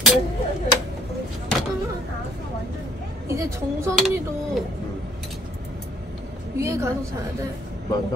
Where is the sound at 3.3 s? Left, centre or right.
Centre.